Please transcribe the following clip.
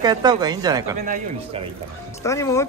やった方がいいんじゃないかな。飛べないようにしたらいいかな。下にもう一